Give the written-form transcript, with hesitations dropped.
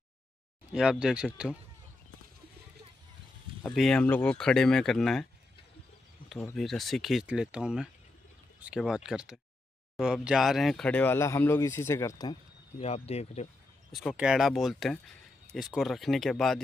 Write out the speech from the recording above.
ये आप देख सकते हो। अभी हम लोग को खड़े में करना है, तो अभी रस्सी खींच लेता हूँ मैं, उसके बाद करते हैं। तो अब जा रहे हैं खड़े वाला, हम लोग इसी से करते हैं। ये आप देख रहे हो, इसको कैड़ा बोलते हैं। इसको रखने के बाद।